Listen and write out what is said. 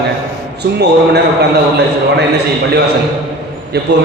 சும்மா ஒரு மணி நேரம் உட்கார்ந்தா 1 லட்சம் ரூபானா என்ன செய்யும் பள்ளிவாசல்? எப்போவுமே.